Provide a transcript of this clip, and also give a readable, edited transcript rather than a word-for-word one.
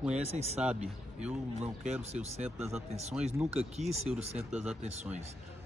Conhecem sabem, eu não quero ser o centro das atenções, nunca quis ser o centro das atenções.